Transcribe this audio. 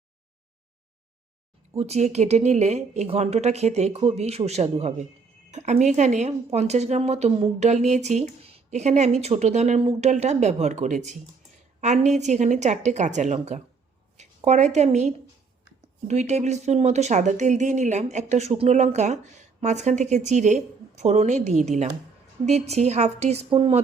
কুচিয়ে কেটে নিলে এই ঘন্টটা খেতে খুবই সুস্বাদু হবে। আমি এখানে 50 গ্রাম মতো মুগ ডাল নিয়েছি। এখানে আমি ছোটো দানার মুগ ডালটা ব্যবহার করেছি। আর নিয়েছি এখানে 4টে কাঁচা লঙ্কা। কড়াইতে আমি 2 টেবিল স্পুন মতো সাদা তেল দিয়ে নিলাম। একটা শুকনো লঙ্কা মাঝখান থেকে চিড়ে ফোড়নে দিয়ে দিলাম। দিচ্ছি হাফ টি স্পুন মতো।